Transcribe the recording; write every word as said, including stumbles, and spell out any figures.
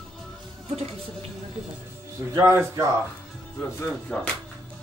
Poczekaj sobie, nie nagrywaj. Cygańska piosenka.